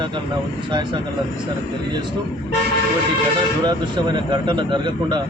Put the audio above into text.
నా వంతు సహాయ సహకారాలు అందిస్తారని తెలియజేస్తూ, ఇటువంటి ఘటన, దురాదృష్టమైన ఘటన జరగకుండా.